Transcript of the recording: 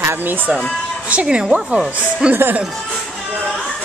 Have me some chicken and waffles.